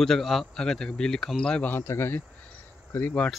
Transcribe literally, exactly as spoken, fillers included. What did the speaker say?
तक आगे तक बिजली खंभा है वहाँ तक है, करीब आठ।